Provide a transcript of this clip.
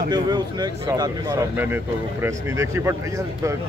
हुए उसने सब मैंने तो प्रेस नहीं देखी, बट यार।